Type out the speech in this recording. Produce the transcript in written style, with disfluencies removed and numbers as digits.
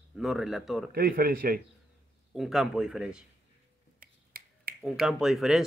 No relator. ¿Qué diferencia hay? Un campo de diferencia. Un campo de diferencia.